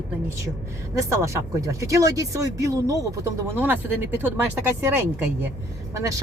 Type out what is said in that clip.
Нічого. Не стала шапку одягати. Хотіла одіти свою білу нову, потім думаю, ну вона сюди не підходить, маєш така сіренька є. У мене.